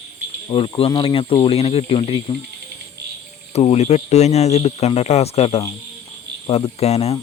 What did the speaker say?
ഒഴുക്ക് വന്ന് തുടങ്ങിയാൽ തൂളി ഇങ്ങനെ കിട്ടിക്കൊണ്ടിരിക്കും. തൂളി പെട്ട് കഴിഞ്ഞാൽ ഇത് എടുക്കേണ്ട ടാസ്ക്കാട്ടാ. പതുക്കാനെ.